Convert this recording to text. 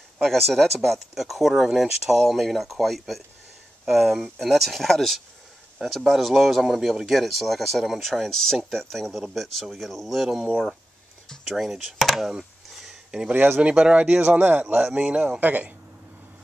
Like I said, that's about a quarter of an inch tall, maybe not quite, but and that's about as low as I'm going to be able to get it. So like I said, I'm going to try and sink that thing a little bit so we get a little more drainage. Anybody has any better ideas on that, let me know. Okay.